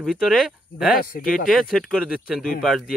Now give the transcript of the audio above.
ভিতরে, হ্যাঁ, কেটে সেট করে দিচ্ছেন দুই পাশ দিয়ে।